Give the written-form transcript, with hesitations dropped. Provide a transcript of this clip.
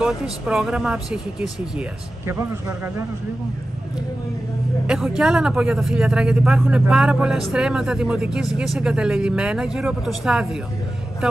Της πρόγραμμα ψυχικής υγείας. Και πάμε στους Γαργαλιάνους λίγο. Έχω κι άλλα να πω για τα Φιλιατρά, γιατί υπάρχουν πάρα πολλά στρέμματα δημοτικής γης εγκαταλελειμμένα γύρω από το στάδιο, τα